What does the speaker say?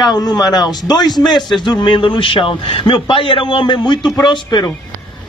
No Manaus, 2 meses dormindo no chão. Meu pai era um homem muito próspero.